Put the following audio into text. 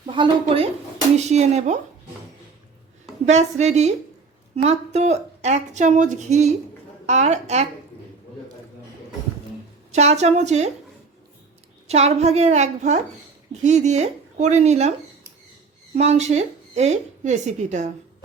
ভালো করে মিশিয়ে নেব। ব্যাস রেডি। মাত্র 1 চামচ ঘি আর 1 চা চামচের 4 ভাগের 1 ভাগ ঘি দিয়ে করে নিলাম মাংসের এই রেসিপিটা।